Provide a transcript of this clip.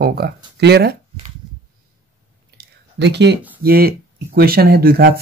होगा। क्लियर है? देखिए ये इक्वेशन है द्विघात।